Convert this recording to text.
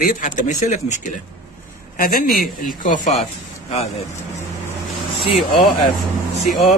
حتى ما يصير لك مشكلة. هذني الكوفات، هذا COF CO.